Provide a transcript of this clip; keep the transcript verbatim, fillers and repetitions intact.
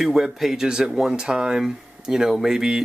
Two web pages at one time, you know, maybe.